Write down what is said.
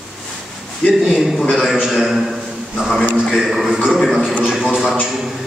Jedni powiadają, że na pamiątkę jakoby w grobie Matki Bożej po otwarciu.